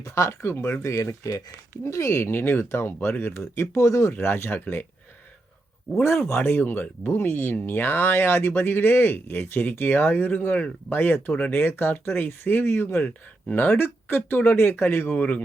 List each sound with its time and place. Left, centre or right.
0.0 s speech: left
2.3 s speech: left
3.8 s speech: left
4.1 s speech: left
6.0 s speech: left
13.5 s speech: left
15.1 s a man's voice: left